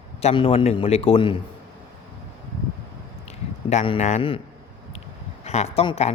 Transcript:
จำนวน 1 โมเลกุล ดังนั้น หากต้องการ